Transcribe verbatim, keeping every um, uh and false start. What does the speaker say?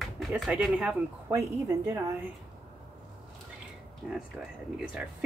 I guess I didn't have them quite even, did I? Let's go ahead and use our